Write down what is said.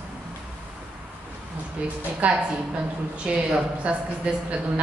Nu știu, explicații pentru ce s-a scris despre dumneavoastră.